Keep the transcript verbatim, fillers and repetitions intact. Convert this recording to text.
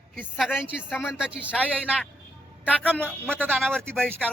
ही सगळ्यांची समंताची शाही आहे ना, टाका म- मतदानावरती बहिष्कार.